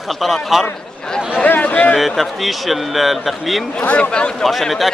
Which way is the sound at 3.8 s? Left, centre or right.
Left.